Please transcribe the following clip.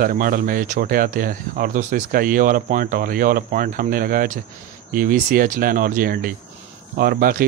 सारे मॉडल में ये छोटे आते हैं। और दोस्तों इसका ये वाला पॉइंट और ये वाला पॉइंट हमने लगाया है, ये VCH line और GND। और बाकी।